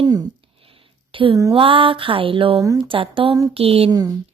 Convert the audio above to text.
ถึงว่าไข่ล้มจะต้มกิน